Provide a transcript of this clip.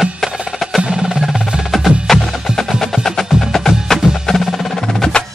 (no speech)